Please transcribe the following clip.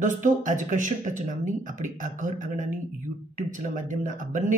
દોસ્તો, education touch નામની આપણી આ ઘર આંગણાની યુટ્યુબ ચેનલ માધ્યમના આ બંને